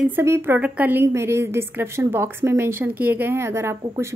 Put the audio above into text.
इन सभी प्रोडक्ट का लिंक मेरे डिस्क्रिप्शन बॉक्स में मेंशन किए गए हैं। अगर आपको कुछ